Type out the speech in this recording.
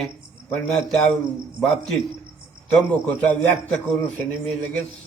पण मी त्या बाबतीत तंबाखूचा व्यक्त करून सनी मी लगेच.